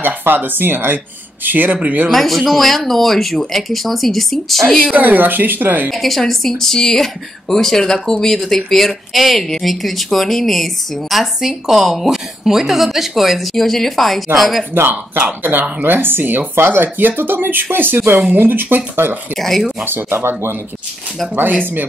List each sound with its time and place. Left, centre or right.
0.0 s speech: right
2.0 s speech: centre
4.9 s speech: right
5.9 s speech: centre
14.7 s speech: right
19.3 s speech: centre
19.8 s speech: right
21.4 s speech: right